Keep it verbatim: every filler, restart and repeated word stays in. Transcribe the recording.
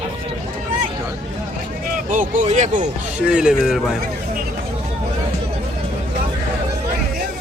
সেই লেভেলের বাইম।